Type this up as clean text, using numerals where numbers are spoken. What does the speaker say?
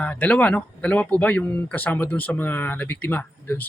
Dalawa, no? Dalawa po ba yung kasama doon sa mga nabiktima doon?